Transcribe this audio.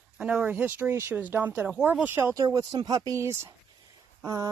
I know her history. She was dumped at a horrible shelter with some puppies.